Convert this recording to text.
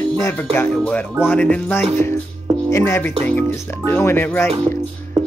Never gotten what I wanted in life, and everything, I'm just not doing it right.